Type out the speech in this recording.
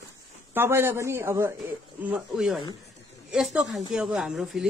तपाईँलाई पनि अब उयो है, यस्तो खालके अब हाम्रो फिलिङ।